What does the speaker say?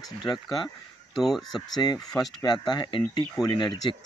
Drug का, तो सबसे फर्स्ट पे आता है एंटीकोलिनर्जिक्स।